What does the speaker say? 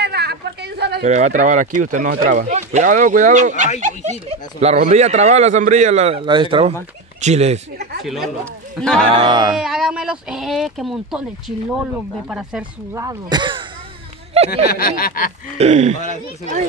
Pero va a trabar aquí, usted no se traba. Cuidado, cuidado. La sombrilla trabó, la sombrilla la destrabó. Chiles. Chilolo. No, háganmelos. Qué montón de chilolos ve para hacer sudado.